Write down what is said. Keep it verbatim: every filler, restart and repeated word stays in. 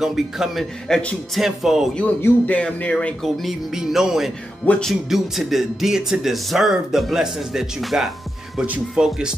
Gonna be coming at you tenfold. You, you damn near ain't gonna even be knowing what you do to de- did to deserve the blessings that you got. But you focused.